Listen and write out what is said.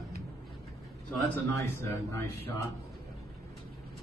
So that's a nice shot.